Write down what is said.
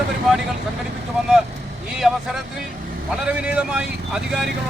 പരിപാടികൾ സംഘടിപ്പിക്കുമെന്ന് ഈ അവസരത്തിൽ വളരെ വിനീതമായി അധികാരികളോട്.